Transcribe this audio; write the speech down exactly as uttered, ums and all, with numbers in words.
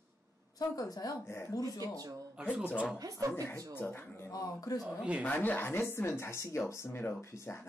성형외과 의사요? 예. 모르죠. 했겠죠. 알 수가 했죠. 없죠. 했었겠죠. 아니, 했죠, 당연히. 아, 그래서요? 예. 만일 안 했으면 자식이 없음이라고 표시 안